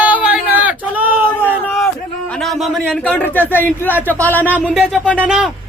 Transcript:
అన్నా, మమ్మల్ని ఎన్కౌంటర్ చేస్తే ఇంట్లో చెప్పాలన్నా, ముందే చెప్పండి అన్నా.